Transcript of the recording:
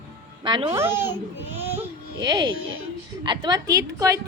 মানু, এই যে। আর তোমার তিত কই?